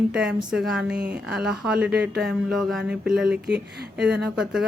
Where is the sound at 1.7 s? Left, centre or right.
Right.